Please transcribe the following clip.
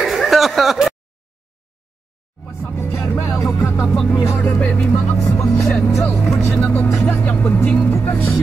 Sapu caramel. Kau kata fuck me harder baby, maaf sebab gentle. Virgin atau tidak, yang penting bukan.